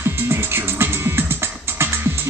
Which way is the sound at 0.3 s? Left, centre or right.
Right.